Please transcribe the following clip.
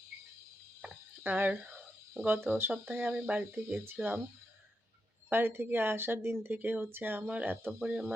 আর গত সপ্তাহে আমি বাড়িতে গিয়েছিলাম। বাড়ি থেকে আসার দিন থেকে হচ্ছে আমার এত পরিমাণ।